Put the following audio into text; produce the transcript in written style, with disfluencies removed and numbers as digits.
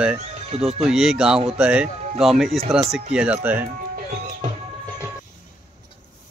है। तो दोस्तों ये गांव होता है, गांव में इस तरह से किया जाता है।